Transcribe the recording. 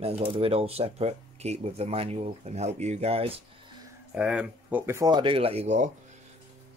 May as well do it all separate, keep with the manual and help you guys. But before I do let you go,